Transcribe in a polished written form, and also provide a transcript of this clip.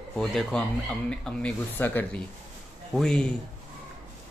वो देखो अम्मी गुस्सा कर रही है। हुई।